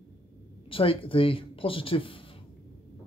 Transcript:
Take the positive